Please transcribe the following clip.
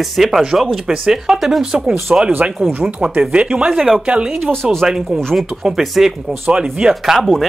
PC, para jogos de PC, ou até mesmo pro seu console, usar em conjunto com a TV. E o mais legal é que além de você usar ele em conjunto com PC, com console, via cabo, né?